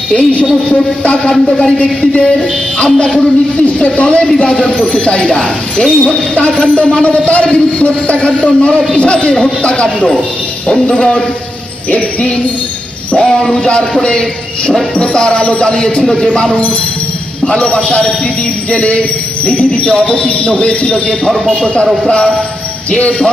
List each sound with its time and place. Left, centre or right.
0.1 s speech: left
9.8 s a man's voice: centre
10.9 s speech: left
13.1 s speech: centre
15.0 s speech: left
16.0 s speech: centre
17.5 s speech: left
22.8 s speech: left